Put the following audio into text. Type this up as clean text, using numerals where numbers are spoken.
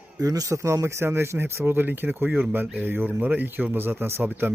Ürünü satın almak isteyenler için Hepsiburada linkini koyuyorum ben yorumlara. İlk yorumda zaten sabitlenmiş.